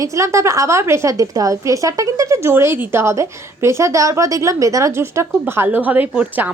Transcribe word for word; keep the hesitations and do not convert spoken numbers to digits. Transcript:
নিয়েছিলাম, তারপর আবার প্রেশার দিতে হবে। প্রেশারটা কিন্তু একটু জোরেই দিতে হবে। প্রেশার দেওয়ার পর দেখলাম বেদানার জুসটা খুব ভালোভাবেই পড়ছে।